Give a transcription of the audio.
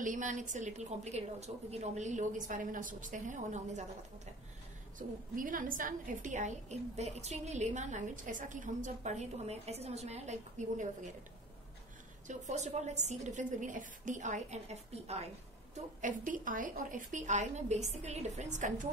Layman it's a little complicated also, क्योंकि normally लोग इस बारे में ना सोचते हैं और ना उन्हें ज़्यादा पता होता है। So we will understand FDI in extremely layman language, ऐसा कि हम जब पढ़ें तो हमें ऐसे समझ में आए, like we won't ever forget it. So first of all, let's see the difference between FDI and FPI. तो FDI और FPI में basically difference control.